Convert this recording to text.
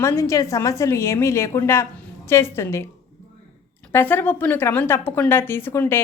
సంబంధించిన సమస్యలు ఏమీ లేకుండా చేస్తుంది. పెసరపప్పును క్రమం తప్పకుండా తీసుకుంటే.